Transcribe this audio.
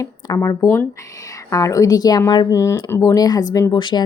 আমার বোন, আর ওইদিকে আমার বোনের হাজব্যান্ড বসে।